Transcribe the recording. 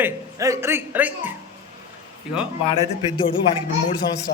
అరే అరే, ఇగో వాడైతే పెద్దోడు, వానికి ఇప్పుడు 3 సంవత్సరాలు.